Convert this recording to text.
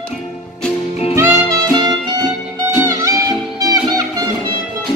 (no speech)